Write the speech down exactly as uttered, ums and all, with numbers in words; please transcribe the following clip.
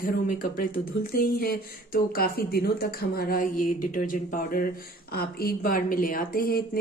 घरों में कपड़े तो धुलते ही हैं, तो काफ़ी दिनों तक हमारा ये डिटर्जेंट पाउडर आप एक बार में ले आते हैं इतने।